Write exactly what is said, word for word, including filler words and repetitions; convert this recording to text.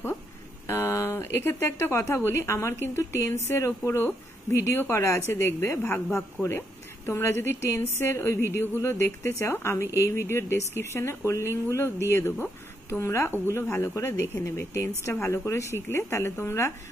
এক্ষেত্রে একটা কথা বলি, আমার কিন্তু টেন্সের ওপরও ভিডিও করা আছে, দেখবে ভাগ ভাগ করে। তোমরা যদি টেন্সের ওই ভিডিওগুলো দেখতে চাও, আমি এই ভিডিওর ডেসক্রিপশনে ওর লিঙ্কগুলো দিয়ে দেবো, তোমরা ওগুলো ভালো করে দেখে নেবে। টেন্সটা ভালো করে শিখলে তাহলে তোমরা।